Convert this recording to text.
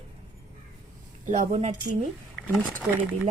লবণ আর চিনি মিক্সড করে দিলাম।